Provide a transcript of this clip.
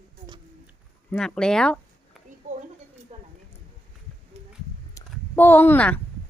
หนักแล้ว ตีโป่งนี่เขาจะตีตอนไหนเนี่ย โป่งน่ะ